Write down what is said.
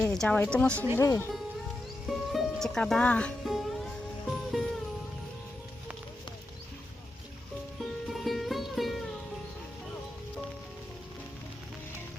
যাওয়াই তো মুশকিল রে, যে কাদা।